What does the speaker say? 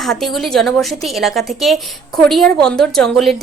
হাতিগুলি জনবসতি এলাকা থেকে খড়িয়ার বন্দর জঙ্গলের।